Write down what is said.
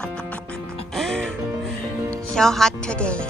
So hot today.